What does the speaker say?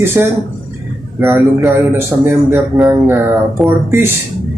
Citizen, lalong-lalo na sa member ng 4Ps.